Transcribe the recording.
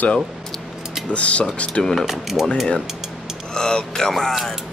So, this sucks doing it with one hand. Oh, come on.